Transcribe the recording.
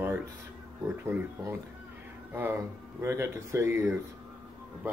Arts 420 Funk. What I got to say is about